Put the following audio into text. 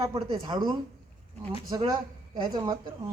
पडते झाडून सगळं याचं मात्र.